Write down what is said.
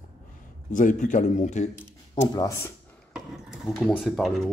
Vous n'avez plus qu'à le monter en place. Vous commencez par le haut.